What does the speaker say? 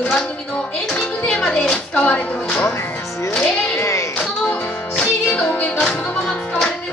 番組のエンディングテーマで使われております。イエーイ。その CD の音源がそのまま使われて。